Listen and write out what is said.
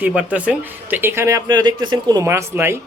পারতেছেন। তো এখানে আপনারা দেখতেছেন কোনো মাছ নাই।